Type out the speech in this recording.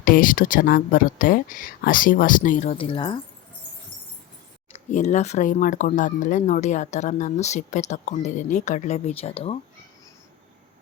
Taste ಚೆನ್ನಾಗಿ ಬರುತ್ತೆ, ಹಸಿ ವಾಸನೆ ಇರೋದಿಲ್ಲ. ಎಲ್ಲ ಫ್ರೈ ಮಾಡ್ಕೊಂಡಾದಮೇಲೆ ನೋಡಿ, ಆ ಥರ ನಾನು ಸಿಪ್ಪೆ ತಕ್ಕೊಂಡಿದ್ದೀನಿ ಕಡಲೆ ಬೀಜದು.